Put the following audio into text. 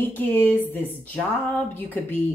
Is this job. You could be